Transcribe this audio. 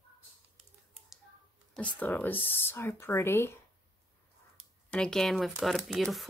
I just thought it was so pretty. And again, we've got a beautiful